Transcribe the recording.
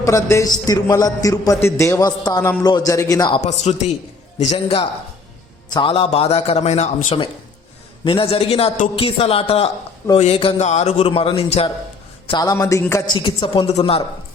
ఆంధ్రప్రదేశ్ తిరుమల తిరుపతి దేవస్థానంలో జరిగిన అపశృతి నిజంగా చాలా బాధాకరమైన అంశమే. నిన్న జరిగిన తొక్కిసలాటలో ఏకంగా 6 మరణించారు. చాలామంది ఇంకా చికిత్స పొందుతున్నారు.